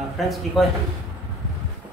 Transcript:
Friends, কি কয়?